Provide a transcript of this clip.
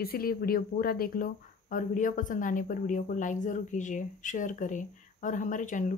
इसीलिए वीडियो पूरा देख लो और वीडियो पसंद आने पर वीडियो को लाइक ज़रूर कीजिए, शेयर करें और हमारे चैनल।